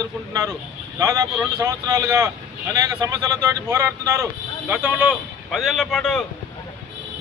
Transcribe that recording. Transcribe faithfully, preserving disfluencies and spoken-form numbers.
ఎదుర్కొంటున్నారు. దాదాపు రెండు సంవత్సరాలుగా అనేక సమస్యలతోటి పోరాడుతున్నారు. గతంలో పదేళ్ల పాటు.